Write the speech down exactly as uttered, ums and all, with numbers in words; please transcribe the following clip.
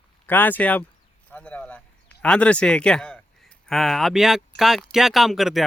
कहाँ से आप? आंध्र वाला. आंध्र से है क्या? हाँ, आप यहाँ का क्या काम करते हैं?